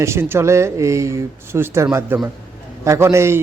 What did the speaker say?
Machine চলে এই সুইচটার মাধ্যমে। এখন এই